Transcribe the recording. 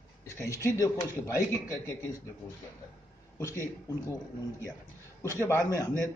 इसका हिस्ट्री देखो, उसके भाई की केस देखो, उसके अंदर उसके उनको उन्होंने किया। उसके बाद में हमने।